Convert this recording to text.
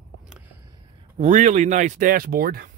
Really nice dashboard.